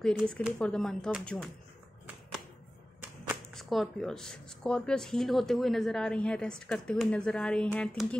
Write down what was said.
Aquarius के लिए for the month of June. Scorpios heal होते हुए नजर आ रहे हैं, रेस्ट करते हुए नजर आ रहे हैं, थिंकिंग।